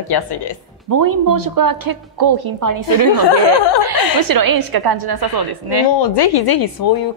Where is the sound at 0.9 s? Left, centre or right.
Right.